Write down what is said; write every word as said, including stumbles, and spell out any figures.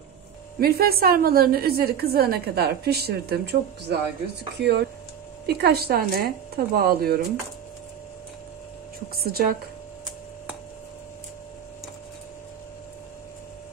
Milföy sarmalarını üzeri kızarana kadar pişirdim. Çok güzel gözüküyor. Birkaç tane tabağa alıyorum. Çok sıcak.